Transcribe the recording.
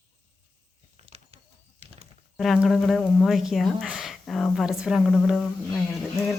അങ്ങോട്ടും ഇങ്ങോട്ടും ഉമ്മ വയ്ക്കുക, പരസ്പരം അങ്ങോട്ടും ഇങ്ങോട്ടും ഭയങ്കര.